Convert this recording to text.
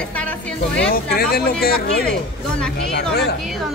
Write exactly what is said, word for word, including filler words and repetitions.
Estar haciendo es, la va poniendo aquí, ve. Don aquí, don aquí, don